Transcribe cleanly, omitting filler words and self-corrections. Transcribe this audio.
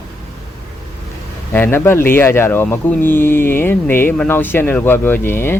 နံပါတ်4ကကြတော့မကူညီရင်နေမနှောက်ယှက်နဲ့လို့ကွာပြောခြင်း။